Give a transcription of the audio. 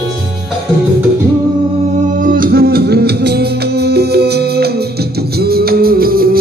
Zoo, zoo, zoo, zoo.